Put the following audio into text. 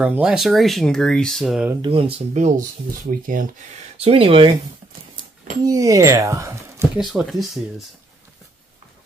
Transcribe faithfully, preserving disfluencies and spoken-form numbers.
From Laceration Grease, uh, doing some bills this weekend. So anyway, yeah, guess what this is?